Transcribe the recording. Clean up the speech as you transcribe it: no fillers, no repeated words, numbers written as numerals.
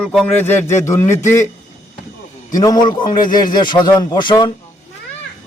কংগ্রেসের যে দুর্নীতি, তৃণমূল কংগ্রেসের যে স্বজন পোষণ।